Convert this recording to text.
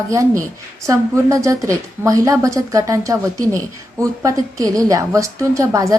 यांनी संपूर्ण जत्रेत महिला बचत गटांच्या वतीने उत्पादित केलेल्या वस्तूंच्या बाजार.